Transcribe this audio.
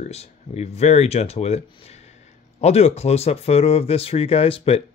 Be very gentle with it. I'll do a close-up photo of this for you guys, but